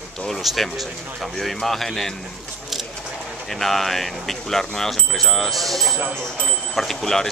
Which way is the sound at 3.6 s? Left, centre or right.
Centre.